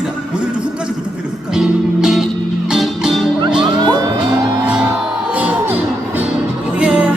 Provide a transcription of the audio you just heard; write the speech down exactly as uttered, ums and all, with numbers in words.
오늘 좀 hook까지 부탁드려요. Hook까지. Yeah.